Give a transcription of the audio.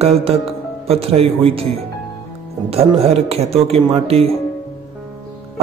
कल तक पथराई हुई थी। धनहर खेतों की माटी।